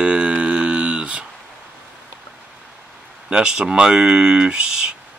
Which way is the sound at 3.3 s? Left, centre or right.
Centre.